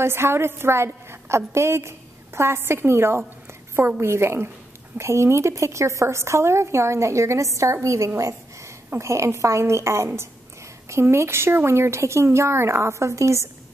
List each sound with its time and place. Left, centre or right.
0.0 s a woman's voice: right
8.2 s a sound: right
8.9 s speech: right